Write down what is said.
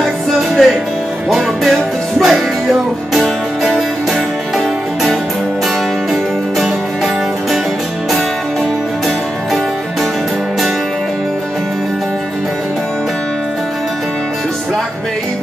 Sunday on a Memphis radio. Just like maybe.